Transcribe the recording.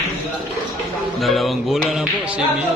Dalawang bola na po si Mio.